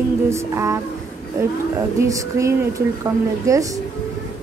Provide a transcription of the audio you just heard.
This app, the screen, it will come like this.